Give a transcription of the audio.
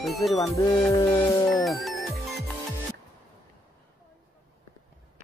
Hui suri wan de.